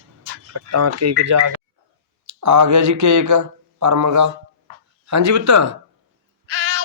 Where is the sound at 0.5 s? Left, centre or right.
Right.